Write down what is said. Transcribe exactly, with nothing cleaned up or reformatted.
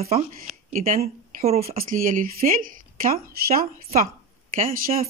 إذن الحروف الأصلية للفعل كشف، كشف.